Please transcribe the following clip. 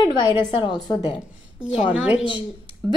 Virus are also there. Yeah, for which